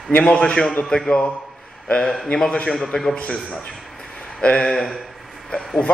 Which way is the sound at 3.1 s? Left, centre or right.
Left.